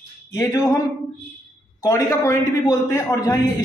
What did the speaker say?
ये जो हम कौड़ी का पॉइंट भी बोलते हैं और जहां ये।